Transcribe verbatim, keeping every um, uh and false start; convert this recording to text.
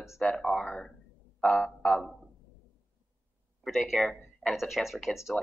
that are uh, um, for daycare, and it's a chance for kids to like.